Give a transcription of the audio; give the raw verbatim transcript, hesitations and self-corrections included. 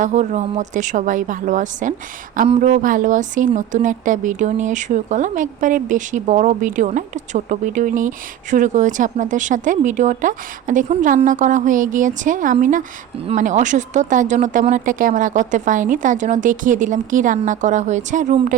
আল্লাহর রহমতে সবাই ভালো আছেন, আমরাও ভালো আছি। নতুন একটা ভিডিও নিয়ে শুরু করলাম। একবারে বেশি বড় ভিডিও না, একটা ছোট ভিডিও নিয়ে শুরু করেছি আপনাদের সাথে ভিডিওটা। দেখুন রান্না করা হয়ে গিয়েছে। আমি না মানে অসুস্থ, তার জন্য তেমন একটা ক্যামেরা করতে পারিনি, তার জন্য দেখিয়ে দিলাম কি রান্না করা হয়েছে। আর রুমটা।